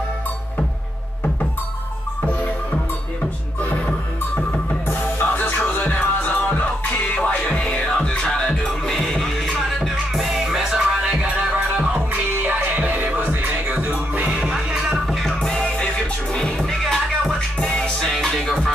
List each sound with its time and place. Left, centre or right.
5.2 s music: left; by 14.2 s right
14.2 s music: centre
15.0 s music: centre
15.4 s music: centre
17.6 s music: left